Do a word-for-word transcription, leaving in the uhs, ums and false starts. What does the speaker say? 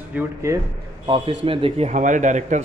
Institute के office में। देखिए हमारे डायरेक्टर।